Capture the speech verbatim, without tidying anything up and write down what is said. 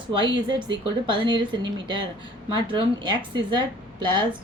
Y Z equal to பதினேழு centimetre மற்றும் X Z plus.